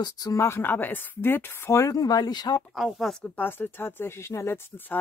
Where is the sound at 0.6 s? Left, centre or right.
Left.